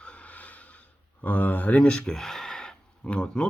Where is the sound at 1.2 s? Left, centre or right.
Left.